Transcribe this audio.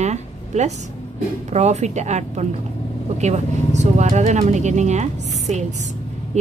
Plus profit add பண்ணுறோம். ஓகேவா? So வரதை நம்மளுக்கு என்னங்க? சேல்ஸ்.